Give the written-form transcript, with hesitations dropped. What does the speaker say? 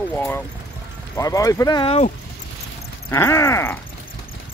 A while. Bye-bye for now. Ah!